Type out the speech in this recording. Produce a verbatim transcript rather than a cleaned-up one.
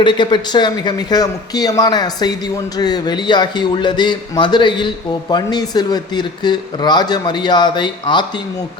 கிடைக்கப்பெற்ற மிக மிக முக்கியமான செய்தி ஒன்று வெளியாகி உள்ளது. மதுரையில் ஓ பன்னீர்செல்வத்திற்கு ராஜ மரியாதை, அதிமுக.